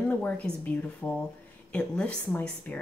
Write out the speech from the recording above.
The work is beautiful, it lifts my spirit.